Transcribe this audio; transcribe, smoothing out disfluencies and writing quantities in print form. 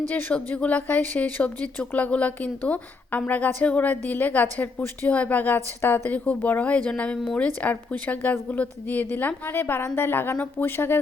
যে সবজিগুলো খাই সেই সবজির চোকলাগুলো কিন্তু আমরা গাছের গোড়ায় দিলে গাছের পুষ্টি হয় বা গাছ তাড়াতাড়ি খুব বড় হয়। এই জন্য আমি মরিচ আর পুঁইশাক গাছগুলোতে দিয়ে দিলাম। আর এই বারান্দায় লাগানো পুঁইশাকের